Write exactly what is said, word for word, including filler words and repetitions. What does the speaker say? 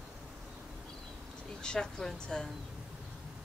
To each chakra in turn.